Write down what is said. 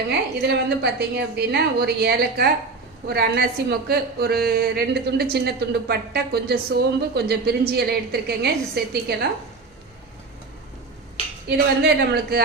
இதில் வந்து பார்த்தீங்க அப்படின்னா ஒரு ஏலக்காய், ஒரு அன்னாசி மொக்கு, ஒரு 2 துண்டு சின்ன துண்டு பட்டை, கொஞ்சம் சோம்பு, கொஞ்சம் பிரிஞ்சி இலை எடுத்திருக்கேங்க. இது சேர்த்திக்கலாம். இது வந்து நம்மளுக்கு